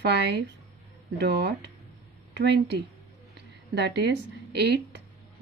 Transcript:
5.20, that is 8th.